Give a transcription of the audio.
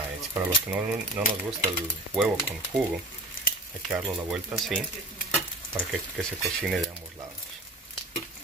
Para los que no nos gusta el huevo con jugo, hay que darlo la vuelta así para que se cocine de ambos lados.